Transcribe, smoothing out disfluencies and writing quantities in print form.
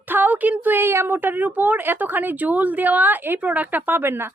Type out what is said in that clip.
কোথাও কিন্তু এই এমব্রয়ডারির উপর এতখানি জুল দেওয়া এই প্রোডাক্টটা পাবেন না।